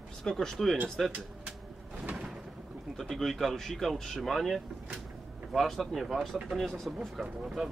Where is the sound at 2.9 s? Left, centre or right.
Centre.